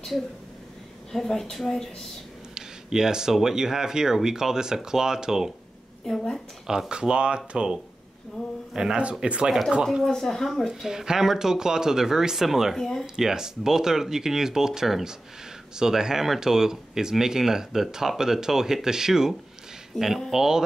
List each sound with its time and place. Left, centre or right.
1.1 s speech: centre
2.5 s speech: centre
6.7 s speech: centre
10.0 s speech: centre
10.7 s speech: centre
12.7 s speech: centre
13.0 s speech: centre
19.9 s speech: centre
20.2 s speech: centre